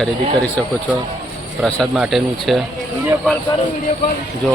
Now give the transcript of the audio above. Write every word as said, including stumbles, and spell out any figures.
ખરીદી કરી શકો છો. પ્રસાદ માટેનું છે. વિડીયો કોલ કરો, વિડીયો કોલ. જો.